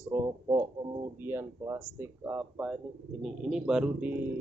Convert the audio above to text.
Rokok, kemudian plastik apa ini baru di.